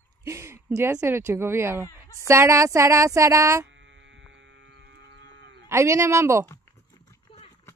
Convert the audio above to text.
Ya se lo chingó mi mamá. Sara, Sara, Sara. Ahí viene Mambo.